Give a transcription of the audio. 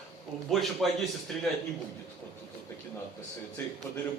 Больше по Одессе стрелять не будет. От тут от такі надписи. Це їх по.